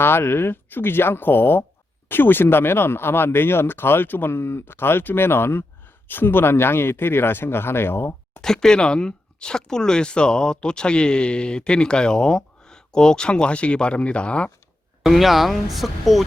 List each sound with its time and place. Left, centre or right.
0.0 s speech: left
8.4 s speech: centre
15.0 s speech: centre